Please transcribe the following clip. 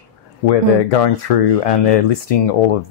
where they're going through and they're listing all of